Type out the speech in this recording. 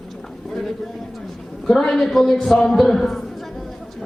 Крайник Олександр.